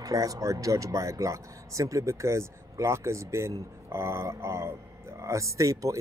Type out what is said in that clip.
Class are judged by a Glock, simply because Glock has been a staple.